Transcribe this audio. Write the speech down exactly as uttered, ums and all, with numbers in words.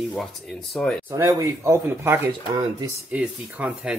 What's inside. So now we've opened the package and this is the content.